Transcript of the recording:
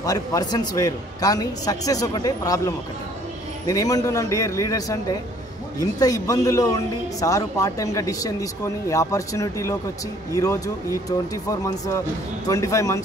వారి పర్సన్స్ వేరు, కానీ సక్సెస్ ఒకటే, ప్రాబ్లం ఒకటే. నేనేమంటున్నాను డియర్ లీడర్స్ అంటే, ఇంత ఇబ్బందుల్లో ఉండి సారు పార్ట్ టైంగా డిసిషన్ తీసుకొని ఈ ఆపర్చునిటీలోకి వచ్చి ఈరోజు ఈ 24 months 25 months.